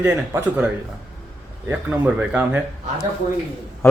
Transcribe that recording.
જાય ને પાછું કરાવી દેવાનું. એક નંબર ભાઈ કામ હે. કોઈ.